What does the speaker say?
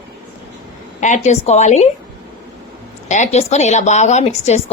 Add చేసుకోవాలి. Add చేసుకొని ఇలా బాగా మిక్స్ చేసుకోవాలి.